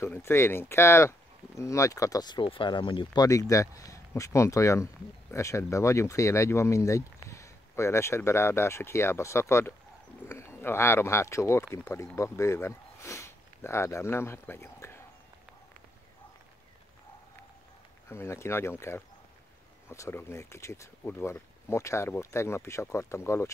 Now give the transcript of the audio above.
Tréning kell, nagy katasztrófánál mondjuk pedig, de most pont olyan esetben vagyunk, 12:30 van, mindegy. Olyan esetben ráadás, hogy hiába szakad. A három hátsó volt kint padikba, bőven. De Ádám nem, hát megyünk. Ami neki nagyon kell mocorogni egy kicsit. Udvar mocsár volt, tegnap is akartam galocs.